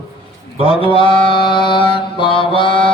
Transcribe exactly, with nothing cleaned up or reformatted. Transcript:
भगवान बाबा.